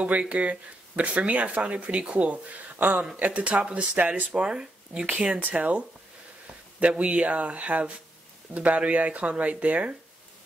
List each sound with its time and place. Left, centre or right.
0.0 s speech: right
5.0 s speech: right